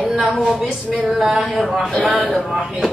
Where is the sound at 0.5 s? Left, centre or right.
Centre.